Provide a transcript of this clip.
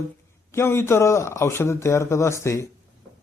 किंवा इतर औषधे तयार करत असते.